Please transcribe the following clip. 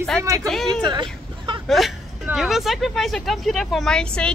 You see my computer? No. You will sacrifice your computer for my sake.